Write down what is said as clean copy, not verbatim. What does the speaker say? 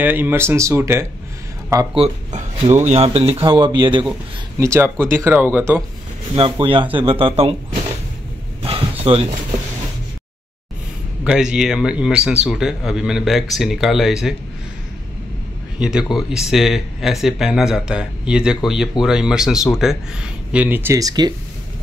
Immersion suit है, आपको लो यहाँ पे लिखा हुआ भी है, देखो नीचे आपको दिख रहा होगा तो मैं आपको यहाँ से बताता हूँ। सॉरी गाइज, ये इमर्शन सूट है, अभी मैंने बैग से निकाला है इसे। ये देखो, इससे ऐसे पहना जाता है। ये देखो, ये पूरा इमर्शन सूट है। ये नीचे इसके।